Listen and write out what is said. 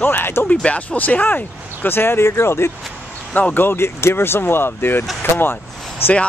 Don't be bashful. Say hi. Go say hi to your girl, dude. No, go give her some love, dude. Come on. Say hi.